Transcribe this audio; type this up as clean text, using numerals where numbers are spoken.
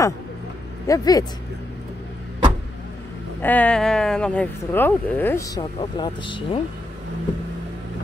Je hebt wit. En dan heeft Rodus, zal ik ook laten zien.